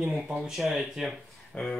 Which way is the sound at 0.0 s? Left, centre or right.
Centre.